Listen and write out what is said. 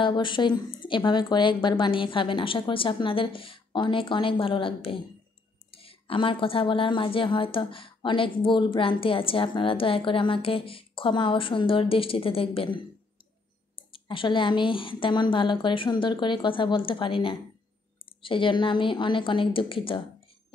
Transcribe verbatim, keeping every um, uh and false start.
অবশ্যই এভাবে করে একবার বানিয়ে খাবেন। আশা করছি আপনাদের অনেক অনেক ভালো লাগবে। আমার কথা বলার মাঝে হয়তো অনেক ভুল ভ্রান্তি আছে, আপনারা দয়া করে আমাকে ক্ষমা ও সুন্দর দৃষ্টিতে দেখবেন। আসলে আমি তেমন ভালো করে সুন্দর করে কথা বলতে পারি না, সেই জন্য আমি অনেক অনেক দুঃখিত।